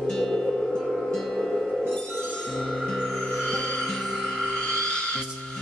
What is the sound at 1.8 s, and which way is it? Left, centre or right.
Music, centre.